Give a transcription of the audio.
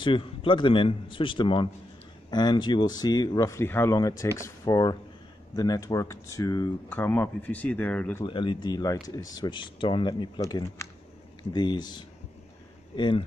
To plug them in, switch them on, and you will see roughly how long it takes for the network to come up. If you see their little LED light is switched on, let me plug in these in.